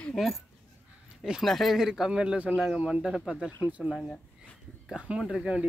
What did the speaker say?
நிறைய பேர் கமெண்டில் சொன்னாங்க மண்டை பத்தலைன்னு சொன்னாங்க. கமெண்ட் இருக்க வேண்டிய.